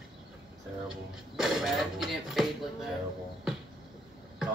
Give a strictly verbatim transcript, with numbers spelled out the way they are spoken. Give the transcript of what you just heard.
Terrible. Really bad. He didn't fade like that. Terrible.